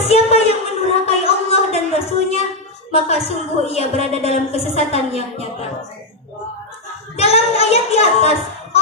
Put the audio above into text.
Siapa yang mendurhakai Allah dan Rasulnya, maka sungguh ia berada dalam kesesatan yang nyata. Dalam ayat di atas,